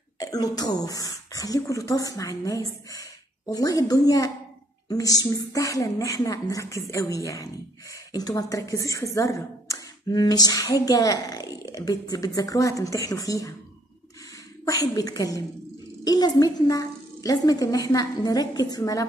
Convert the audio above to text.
لطاف، خليكوا لطاف مع الناس. والله الدنيا مش مستاهلة ان إحنا نركز قوي، يعني انتوا ما بتركزوش في الذرة، مش حاجة بتذاكروها تمتحنوا فيها. واحد بيتكلم، إيه لازمتنا؟ لازمة ان إحنا نركز في ملامح.